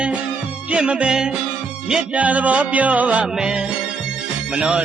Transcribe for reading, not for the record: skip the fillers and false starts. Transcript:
ပြစ်မပဲမေတ္တာသဘောပြောပါမယ်မနော။